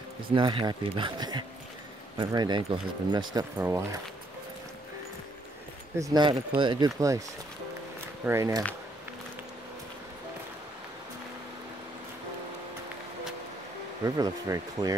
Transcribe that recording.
Is not happy about that. My right ankle has been messed up for a while. It's not a good place right now. River looks very clear.